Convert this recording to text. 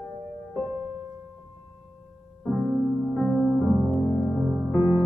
(no speech)